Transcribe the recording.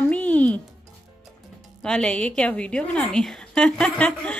Mummy वाले ये क्या वीडियो बनानी है?